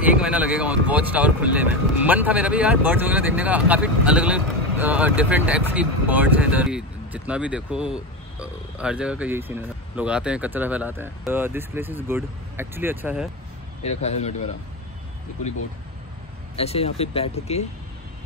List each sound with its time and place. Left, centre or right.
0.2 s speech: centre
13.8 s speech: centre
16.5 s speech: centre